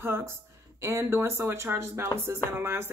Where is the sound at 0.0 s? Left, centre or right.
Right.